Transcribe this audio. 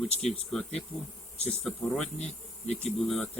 Бучківського типу, чистопородні, які були отримані.